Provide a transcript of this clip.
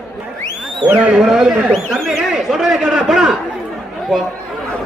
ஒரு ஆள், ஒரு ஆள் மட்டும். தம்பி, டேய், சொல்றதை கேளுடா, போடா. போ.